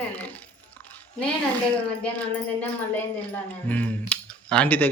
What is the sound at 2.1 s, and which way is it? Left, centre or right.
Speech, centre.